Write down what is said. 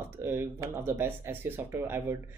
One of the best SEO software I would